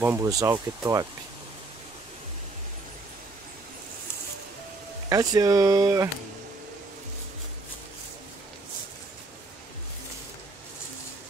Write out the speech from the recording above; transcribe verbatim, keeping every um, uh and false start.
Bambuzal, que top. Achou!